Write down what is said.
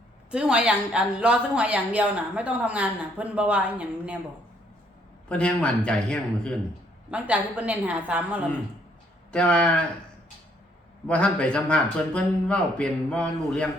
ซื้อหวยอย่างอันรอซื้อหวยอย่างเดียวน่ะ ไม่ต้องทำงานน่ะ เพิ่นบ่ว่าอิหยังแน่บ่ เพิ่นแฮงมั่นใจแฮงเมื่อคืน หลังจากที่เพิ่นเน้น53มาแล้วนี่ แต่ว่าบ่ทันไปสัมภาษณ์เพิ่นเพิ่นเว้าเป็นบ่รู้เรื่อง